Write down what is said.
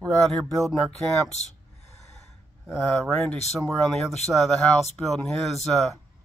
We're out here building our camps. Randy's somewhere on the other side of the house building his.